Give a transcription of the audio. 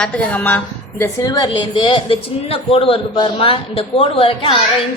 பார்த்துக்கங்கம்மா, இந்த சில்வர்லேருந்து இந்த சின்ன கோடு வருது பாருமா, இந்த கோடு வரைக்கும் அரை இன்ச்.